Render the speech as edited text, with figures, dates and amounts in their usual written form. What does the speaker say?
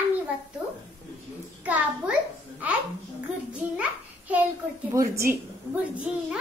ಇವತ್ತು ಕಾಬೂಲ್ ಎಗ್ ಗುರ್ಜಿನ ಹೇಳ್ಕೊಡ್ತೀನಿ. ಬುರ್ಜಿ. ಬುರ್ಜಿನ.